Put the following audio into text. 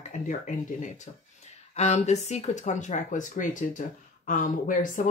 And they're ending it. The secret contract was created where some